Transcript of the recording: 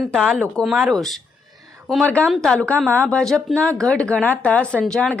જનતા લોકોમાં રોષ. ઉમરગામ તાલુકામાં ભાજપના ગઢ ગણાતા સંજાણ.